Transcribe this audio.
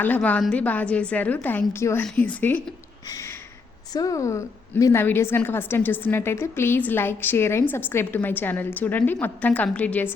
బాగుంది, బాగా చేశారు, thank you అనేసి. సో మీరు నా వీడియోస్ కనుక ఫస్ట్ టైం చూస్తున్నట్టయితే please like, share and subscribe to my channel. చూడండి, మొత్తం కంప్లీట్ చేసి.